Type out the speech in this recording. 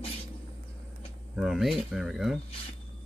Rum 8, there we go.